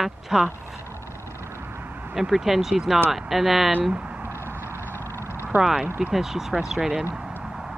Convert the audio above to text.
Act tough and pretend she's not, and then cry because she's frustrated.